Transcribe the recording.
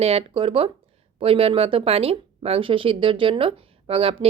Add করব পরিমাণ মতো পানি মাংস সিদ্ধর জন্য। এবং আপনি